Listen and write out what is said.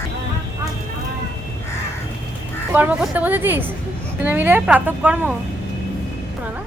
কর্ম করতে বসেছিস দুজনে মিলে, প্রাতঃকর্ম না।